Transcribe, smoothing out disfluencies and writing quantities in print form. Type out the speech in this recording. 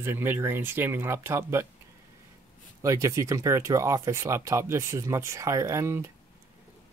A mid-range gaming laptop, but like if you compare it to an office laptop, this is much higher end.